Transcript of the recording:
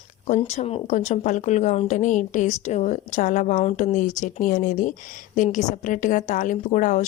కొంచెం కొంచెం పలుకులుగా ఉంటేనే ఈ టేస్ట్ చాలా బాగుంటుంది ఈ చట్నీ అనేది. దీనికి సపరేట్గా తాలింపు కూడా అవసరం.